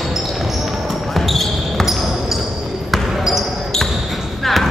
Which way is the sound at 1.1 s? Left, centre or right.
Centre.